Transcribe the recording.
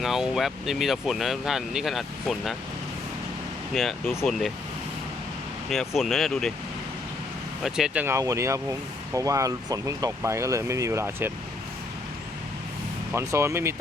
เงาแวบนี่มีแต่ฝุ่นนะทุกท่านนี่ขนาดฝุ่นนะ เนี่ยดูฝุ่นดิ เนี่ยฝุ่นนะเนี่ยดูดิ แล้วเช็ดจะเงากว่านี้ครับผมเพราะว่าฝนเพิ่งตกไปก็เลยไม่มีเวลาเช็ด คอนโซลไม่มี